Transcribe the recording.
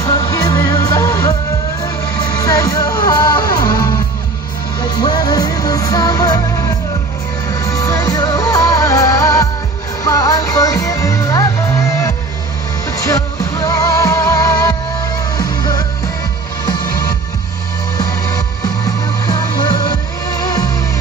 Forgiving lover, said your heart like weather in the summer. Said your heart, my unforgiving lover, but you're crumbling, you're crumbling.